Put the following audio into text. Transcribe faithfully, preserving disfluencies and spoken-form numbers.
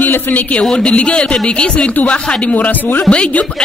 Nii la fi nekkee woon di liggéeyal tëdd ki Sëriñ Tuubaa Xaadimu Rasuul bay jub.